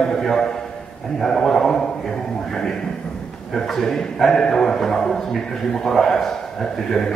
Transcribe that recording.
فيها، يعني هذا وضع يهم الجميع. فبالتالي آن الأوان كما قلت من أجل مطارحة هذه التجارب.